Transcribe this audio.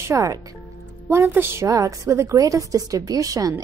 Shark. One of the sharks with the greatest distribution